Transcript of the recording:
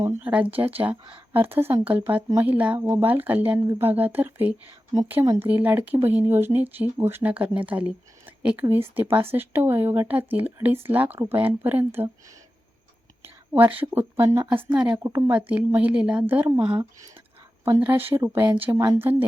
राज्याच्या अर्थसंकल्पात महिला व बालकल्याण विभागातर्फे मुख्यमंत्री लाडकी बहीण योजनेची घोषणा करण्यात आली. 21 ते 65 वयोगटातील 2.5 लाख रुपयांपर्यंत वार्षिक उत्पन्न असणाऱ्या कुटुंबातील महिलेला दरमहा 1500 रुपयांचे मानधन.